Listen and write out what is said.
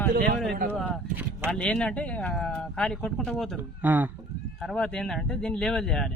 Level ఇప్పుడు వాళ్ళు ఏంటంటే ఖాళీ కొట్టుకుంటూ పోతారు. తర్వాత ఏంటంటే దీన్ని లెవెల్ చేయాలి.